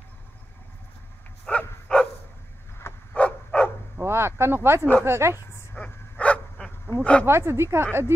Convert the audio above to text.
Oh, kann noch weiter nach rechts. Er muss noch weiter die.